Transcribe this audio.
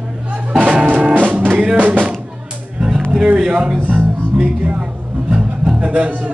Peter Young is speaking, and then some.